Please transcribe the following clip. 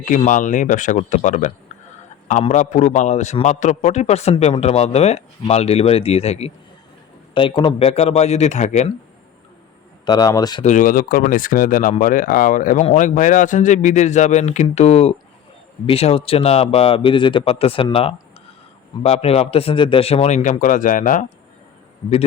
কি মাল নিয়ে ব্যবসা করতে পারবেন। আমরা পুরো বাংলাদেশে মাত্র 40% পেমেন্টের মাধ্যমে মাল ডেলিভারি দিয়ে থাকি। তাই কোনো বেকার ভাই যদি থাকেন, তারা আমাদের সাথে যোগাযোগ করবেন স্ক্রিনে দেওয়া নাম্বারে। আর এবং অনেক ভাইরা আছেন যে বিদেশ যাবেন কিন্তু ভিসা হচ্ছে না বা বিদেশ যেতে পারতেছেন না, বা আপনি ভাবতেছেন যে দেশে মনে ইনকাম করা যায় না, বিদেশ।